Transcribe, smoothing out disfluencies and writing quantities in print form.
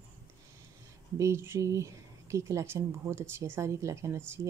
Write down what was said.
Beech tree की collection बहुत अच्छी है, सारी कलेक्शन अच्छी है।